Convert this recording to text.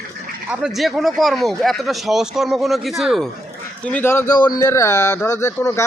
আপনার যে কোনো কর্ম এতটা সহজ কর্ম কোনো কিছু? তুমি ধরো যে অন্যের ধরো যে কোনো।